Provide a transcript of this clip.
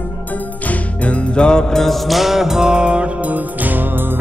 In darkness my heart was won.